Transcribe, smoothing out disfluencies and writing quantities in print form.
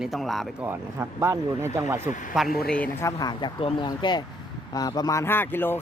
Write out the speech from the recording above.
นี้ต้องลาไปก่อนนะครับ บ้านอยู่ในจังหวัดสุพรรณบุรีนะครับ ห่างจากตัวเมืองแค่ ประมาณ 5 กิโล